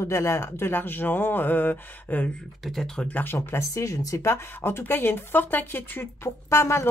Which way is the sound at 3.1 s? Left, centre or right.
Left.